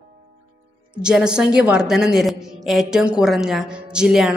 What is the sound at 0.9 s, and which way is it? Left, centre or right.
A woman's voice, centre.